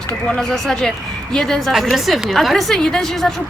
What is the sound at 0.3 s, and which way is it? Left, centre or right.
A woman's voice, centre.